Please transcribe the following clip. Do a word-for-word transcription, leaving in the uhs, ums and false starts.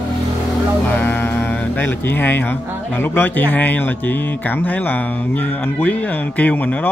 Là đây là chị hai hả? Là lúc đó chị hai là chị cảm thấy là như anh Quý kêu mình ở đó.